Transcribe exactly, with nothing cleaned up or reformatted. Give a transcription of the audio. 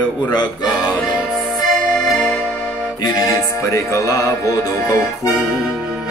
Uraganas. Ir jis pareikalavo daug aukų.